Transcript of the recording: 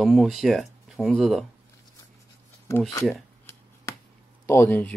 木屑，虫子的木屑倒进去。